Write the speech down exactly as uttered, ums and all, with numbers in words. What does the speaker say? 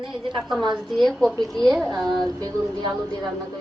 এই যে কাতলা মাছ দিয়ে, কপি দিয়ে, বেগুন দিয়ে, আলু দিয়ে রান্না করে।